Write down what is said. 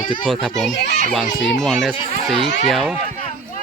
จุดโทษครับผมระหว่างสีม่วงและสีเขียว